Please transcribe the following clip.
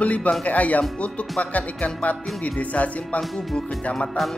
Beli bangkai ayam untuk pakan ikan patin di Desa Simpang Kubu, Kecamatan